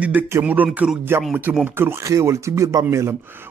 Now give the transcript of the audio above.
Di dëkke mu doon këru jàmm ci moom, këru xéewal ci biir bàmmeelam.